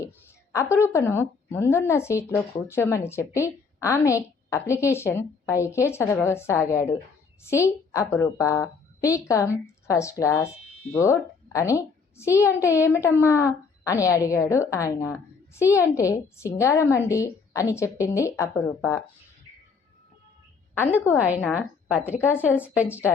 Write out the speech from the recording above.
అపురూపను ముందున్న సీట్లో కూర్చోమని చెప్పి ఆమె అప్లికేషన్ పైకే చదవసాగాడు. C Aparupa, BCom first class, good అని. సి అంటే ఏమిటమ్మా అని అడిగాడు ఆయన. సి అంటే సింగారమండి అని చెప్పింది అపురూప. అందుకు ఆయన పత్రికా సేల్స్ పెంచడానికి.